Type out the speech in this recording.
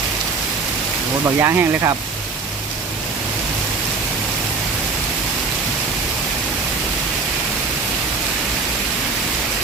โอ้บักยางแห้งเลยครับ